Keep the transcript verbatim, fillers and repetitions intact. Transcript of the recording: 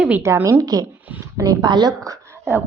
Vitamin કે. અને પાલક.